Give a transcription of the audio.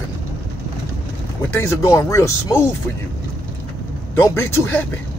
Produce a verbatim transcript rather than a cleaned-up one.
When things are going real smooth for you, don't be too happy.